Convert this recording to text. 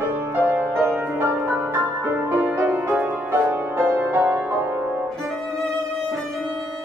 (no speech)